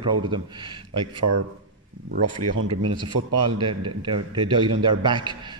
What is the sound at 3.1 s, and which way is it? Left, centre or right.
Speech, right.